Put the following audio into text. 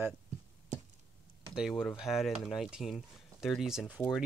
That they would have had in the 1930s and 40s.